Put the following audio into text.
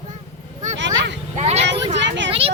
દાદા.